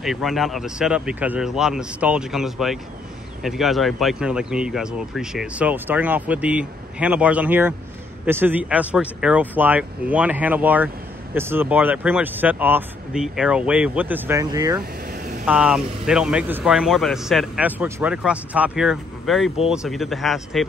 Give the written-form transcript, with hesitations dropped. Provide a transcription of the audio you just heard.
A rundown of the setup because there's a lot of nostalgia on this bike. If you guys are a bike nerd like me, you guys will appreciate it. So starting off with the handlebars on here, this is the S-Works Aerofly 1 handlebar. This is a bar that pretty much set off the Aero Wave with this Venger here. They don't make this bar anymore, but it said S-Works right across the top here. Very bold, so if you did the has tape,